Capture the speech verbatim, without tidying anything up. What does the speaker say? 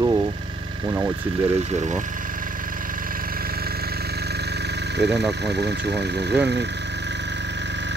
Două, una o țin de rezervă. Vedem dacă mai băgăm ceva în juvelnic.